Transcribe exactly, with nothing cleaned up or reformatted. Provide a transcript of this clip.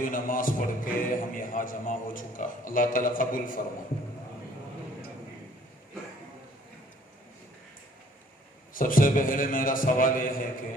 नमाज पढ़ के हम यहाँ जमा हो चुका है। अल्लाह ताला कबूल फरमा। सबसे पहले मेरा सवाल यह है कि।